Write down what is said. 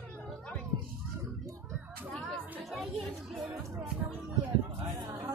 У меня есть.